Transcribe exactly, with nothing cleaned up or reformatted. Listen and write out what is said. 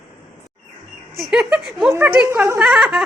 মুখটা ঠিক কর না।